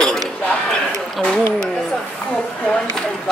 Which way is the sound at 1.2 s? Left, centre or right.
Centre.